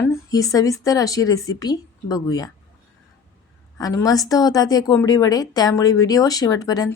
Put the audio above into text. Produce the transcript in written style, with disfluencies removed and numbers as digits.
ही सविस्तर अशी रेसिपी बघूया. आणि मस्त होतात हे कोंबडी वडे, त्यामुळे व्हिडिओ शेवटपर्यंत.